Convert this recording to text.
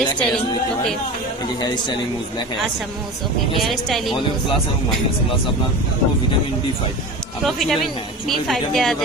Styling, ওকে। এই যে hair styling মুজ লেখা আছে। আচ্ছা, মুজ, ওকে, hair styling mousse. Volume plus এবং মাইনাস, প্লাস আপনার pro vitamin B5। Pro vitamin B5 দেওয়া।